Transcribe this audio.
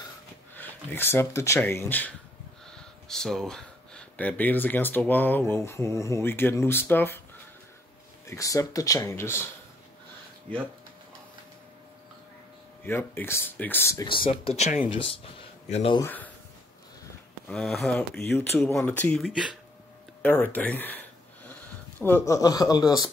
Accept the change. So that bed is against the wall. When we get new stuff, accept the changes. Yep. Yep. Accept the changes. You know. Uh-huh. YouTube on the TV. Everything. A little.